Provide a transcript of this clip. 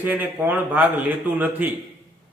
છે અને કોણ ભાગ લેતું નથી?